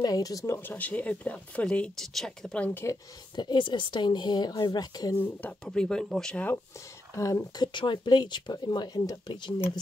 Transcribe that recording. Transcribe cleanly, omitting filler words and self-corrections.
Made was not to actually open it up fully to check the blanket. There is a stain here. I reckon that probably won't wash out. Could try bleach, but it might end up bleaching the other